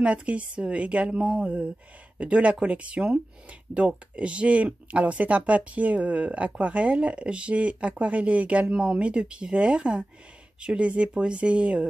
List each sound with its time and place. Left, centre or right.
0.0 s speech: centre